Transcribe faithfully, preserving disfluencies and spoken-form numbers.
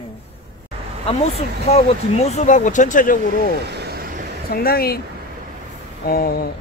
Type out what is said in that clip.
앞모습하고 뒷모습하고 전체적으로 상당히 어.